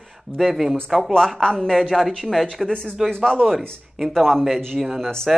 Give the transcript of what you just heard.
Devemos calcular a média aritmética desses dois valores. Então, a mediana